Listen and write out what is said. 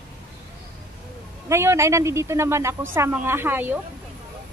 Ngayon ay nandito naman ako sa mga hayop.